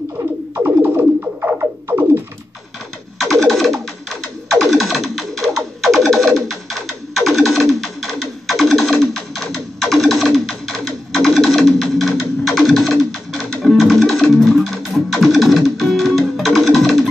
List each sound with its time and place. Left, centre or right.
0.7 s music: right
3.2 s music: centre